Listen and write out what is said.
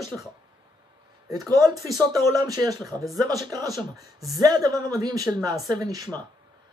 לך. את כל תפיסות העולם שיש לך, וזה מה שקרה שם. זה הדבר המדהים של נעשה ונשמע.